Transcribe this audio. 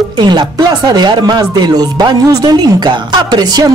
En la Plaza de Armas de los Baños del Inca, apreciando.